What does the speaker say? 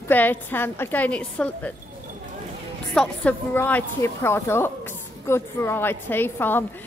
But again, it's stocks a variety of products, good variety, from